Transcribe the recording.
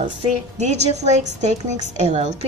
LLC, DigiFlex Technics LLP.